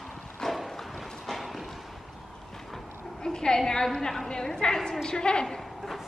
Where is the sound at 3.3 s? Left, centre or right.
Centre.